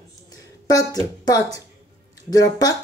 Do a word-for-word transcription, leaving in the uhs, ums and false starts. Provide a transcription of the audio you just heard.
Pâte, pâte, de la pâte.